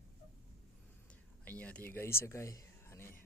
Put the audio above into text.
અહીંયાથી ગઈ શકાય અને.